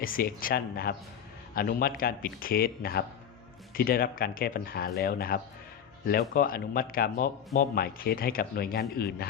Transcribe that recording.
SC Action นะครับ อนุมัติการปิดเคสนะครับ ที่ได้รับการแก้ปัญหาแล้วนะครับ แล้วก็อนุมัติการมอบหมายเคสให้กับหน่วยงานอื่นนะ